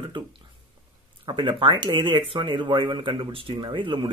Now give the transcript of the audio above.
2. அப்போ இந்த பாயிண்ட்ல எது x1 எது y1 கண்டுபிடிச்சிட்டிங்கனாவே இதில்.